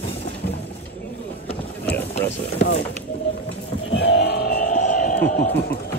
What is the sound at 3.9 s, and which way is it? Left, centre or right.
Music, left.